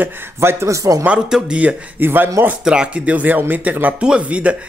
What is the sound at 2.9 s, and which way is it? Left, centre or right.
A man's voice, right.